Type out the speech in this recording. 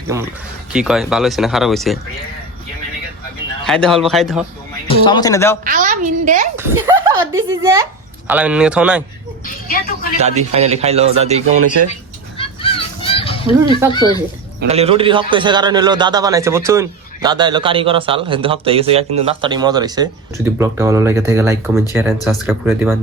কেমন কি কয়, ভালো হয়েছে না খারাপ হয়েছে? খাই দাও, অল্প খাই দাও, চামচ এনে দাও। আলামিন দে দিছি যে। আলামিন নিয়ে থাও নাই। দাদি ফাইনালি খাইলো। দাদি, কেমন হয়েছে? রুটি শক্ত হয়েছে। খালি রুটির হক হয়েছে, কারণ হলো দাদা বানাইছে, বুঝছুন? দাদা এলো কারিগর চাল, কিন্তু হক হয়ে গেছে, কিন্তু নাস্তাটি মজা হয়েছে। যদি ব্লগটা ভালো লাগে থাকে, like, comment, share and subscribe করে দিবেন।